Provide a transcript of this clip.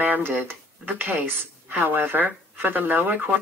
Remanded the case, however, for the lower court.